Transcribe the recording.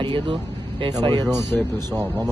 Marido. E aí, Tamo junto aí, pessoal. Vamos.